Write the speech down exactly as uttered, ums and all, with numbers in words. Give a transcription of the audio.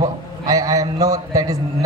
I, I am know that is.